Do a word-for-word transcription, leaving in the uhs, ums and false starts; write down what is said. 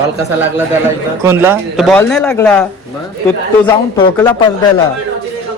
Ball कसा लागला त्याला इथं? कोणला? तो बॉल नाही लागला, तो तो जाऊन ठोकला पडद्याला.